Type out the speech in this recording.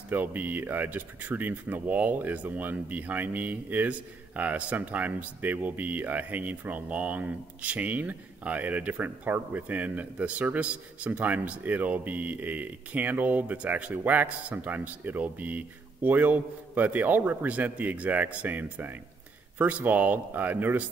They'll be just protruding from the wall, as the one behind me is. Sometimes they will be hanging from a long chain at a different part within the service. Sometimes it'll be a candle that's actually wax. Sometimes it'll be oil, but they all represent the exact same thing. First of all, notice